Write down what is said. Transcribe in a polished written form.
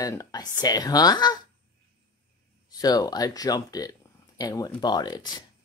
And I said, huh? So I jumped it and went and bought it.